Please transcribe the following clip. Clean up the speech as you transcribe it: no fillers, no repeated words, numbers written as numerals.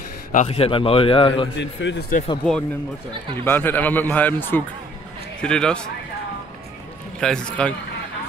Ach, ich hätte mein Maul, ja. Den Fötus der verborgenen Mutter. Und die Bahn fährt einfach mit einem halben Zug. Seht ihr das? Geisteskrank.